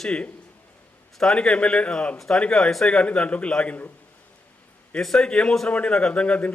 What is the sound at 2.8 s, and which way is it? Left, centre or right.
Speech, left.